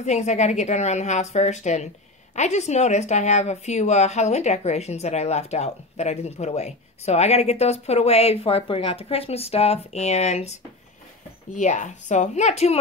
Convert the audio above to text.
Things I got to get done around the house first, and I just noticed I have a few Halloween decorations that I left out that I didn't put away. So I got to get those put away before I bring out the Christmas stuff, and yeah, so not too